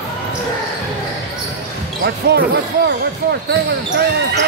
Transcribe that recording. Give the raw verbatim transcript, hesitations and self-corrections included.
Watch four, watch four, watch four. Stay with him, stay with him, stay.